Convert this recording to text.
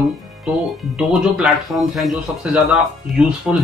तो दो जो प्लेटफॉर्म्स हैं जो सबसे ज़्यादा यूजफुल।